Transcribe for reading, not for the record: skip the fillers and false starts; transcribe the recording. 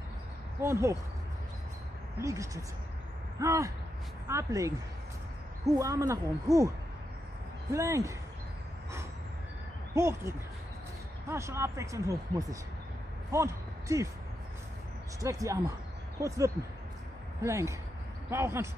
Und hoch. Liegestütze. Ablegen. Arme nach oben. Plank. Hochdrücken. Schon abwechselnd hoch muss ich. Und tief. Streck die Arme. Kurz wippen. Plank. Bauch.